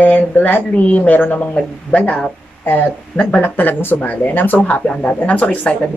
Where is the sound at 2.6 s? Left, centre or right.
Left.